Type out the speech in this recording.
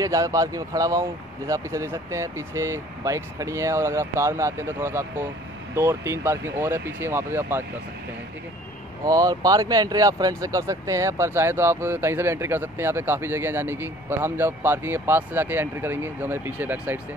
जहाँ पार्किंग में खड़ा हुआ हूँ, जैसे आप पीछे देख सकते हैं, पीछे बाइक्स खड़ी हैं, और अगर आप कार में आते हैं तो थोड़ा सा आपको 2 और 3 पार्किंग और है पीछे, वहाँ पर भी आप पार्क कर सकते हैं, ठीक है। और पार्क में एंट्री आप फ्रंट से कर सकते हैं, पर चाहे तो आप कहीं से भी एंट्री कर सकते हैं। यहाँ पे काफ़ी जगह है जाने की, पर हम जब पार्किंग के पास से जाके एंट्री करेंगे, जो मेरे पीछे बैक साइड से।